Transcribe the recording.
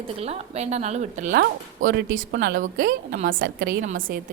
சேர்த்துக்கலாம், வேண்டானாலும் விட்டுடலாம். ஒரு டீஸ்பூன் அளவுக்கு நம்ம சர்க்கரையும் நம்ம சேர்த்து.